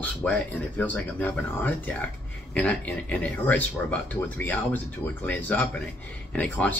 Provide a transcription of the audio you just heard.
Sweat, and it feels like I'm having a heart attack. And it hurts for about 2 or 3 hours until it clears up, and I constantly.